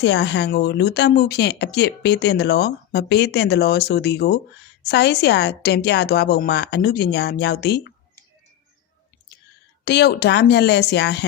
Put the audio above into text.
ဆရာဟန်ကိုလူသတ်မှုဖြင့်အပြစ်ပေးသင့်သလောမပေးသင့်သလောဆိုသည်ကိုစာရေးဆရာတင်ပြသွားပုံမှာအနုပညာမြောက်သည်။တရုတ်ဓားမျက်လှည့်ဆရာဟန်။